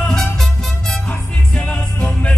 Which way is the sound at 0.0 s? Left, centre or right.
Centre.